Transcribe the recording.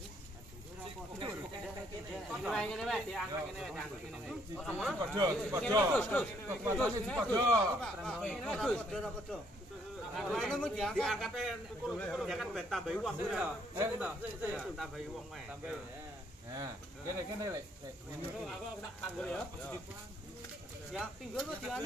Ngene wae, diangkat ngene wae, diangkat ngene wae. Padha, padha. Gus, Gus. Padha, padha. Gus. Padha. Ngono mau diangkat. Diangkat diangkat ben tambahi wong. Sik to, sik, tambahi wong wae. Tambahi. Nah, kene kene lek. Lek. Aku tak panggul ya. Ya pinggul kok dianu.